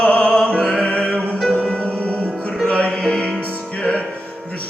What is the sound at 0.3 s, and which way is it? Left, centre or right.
Music, left.